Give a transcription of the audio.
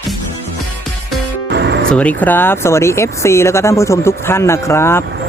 สวัสดีครับ สวัสดี FC แล้วก็ท่านผู้ชมทุกท่านนะครับ